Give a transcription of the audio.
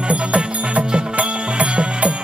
(no speech)